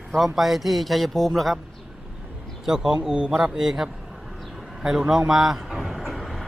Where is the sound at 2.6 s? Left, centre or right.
Centre.